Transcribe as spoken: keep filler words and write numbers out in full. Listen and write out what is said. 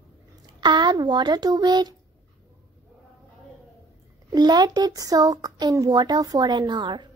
Add water to it. Let it soak in water for an hour.